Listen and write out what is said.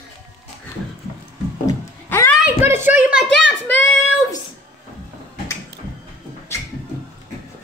And I'm gonna show you my dance moves!